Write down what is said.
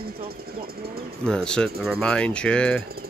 Of what was. That's it, the remains, yeah.